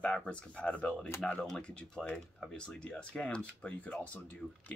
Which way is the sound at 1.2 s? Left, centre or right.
Centre.